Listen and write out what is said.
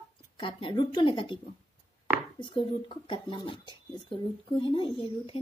काटना, रूट तो नहीं काटिব, इसको रूट को काटना मत, इसको रूट को है ना, ये रूट है।